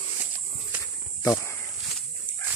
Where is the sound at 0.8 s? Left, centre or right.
Left.